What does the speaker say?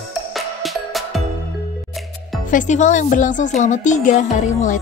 Festival yang berlangsung selama 3 hari mulai